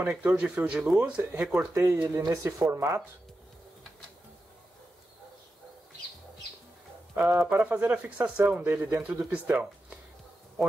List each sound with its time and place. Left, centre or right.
0.1 s speech: centre
1.7 s speech: right
7.2 s speech: right
7.4 s speech: right